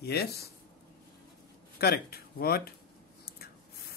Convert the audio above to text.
Yes, correct. What?